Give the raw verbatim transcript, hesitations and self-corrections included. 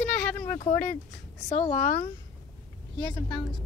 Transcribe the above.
I haven't recorded so long. He hasn't found his.